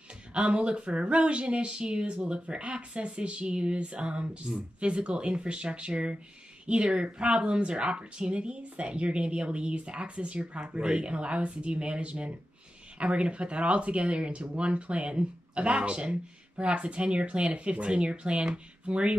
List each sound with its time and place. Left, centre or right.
0.4 s speech: right